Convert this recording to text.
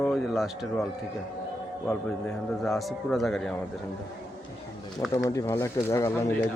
ওই যে লাস্টের ওয়াল থেকে ওয়াল পর্যন্ত এখান থেকে যা আছে পুরো জায়গাটাই আমাদের। এখানটা মোটামুটি ভালো একটা জায়গা আল্লাহ মিলাই।